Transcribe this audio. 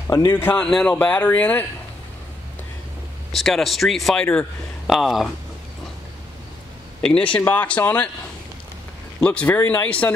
A new Continental battery in it. It's got a Streetfighter ignition box on it. Looks very nice under.